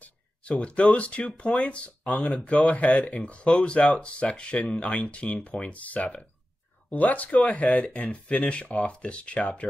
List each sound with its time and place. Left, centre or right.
0.0 s speech: left